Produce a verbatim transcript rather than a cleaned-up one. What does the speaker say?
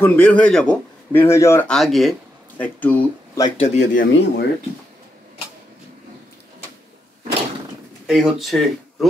এখন বের হয়ে যাব। বের হয়ে যাওয়ার আগে একটু লাইটটা দিয়ে দিই আমি, ওয়েট। এই হচ্ছে রুম।